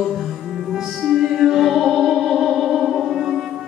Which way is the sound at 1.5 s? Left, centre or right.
Centre.